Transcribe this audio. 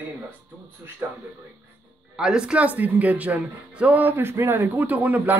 Sehen, was du zustande bringst. Alles klar, Steven Gätjen. So, wir spielen eine gute Runde.